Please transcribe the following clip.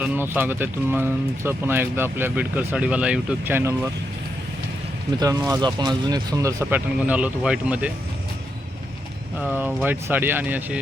मित्रांनो, स्वागत आहे तुमचं पुन्हा एकदा आपल्या बीडकर साडीवाला यूट्यूब चॅनलवर. मित्रांनो, आज आपण अजून एक सुंदरसा पॅटर्न घेऊन आलो होतो व्हाईटमध्ये. व्हाईट साडी आणि अशी.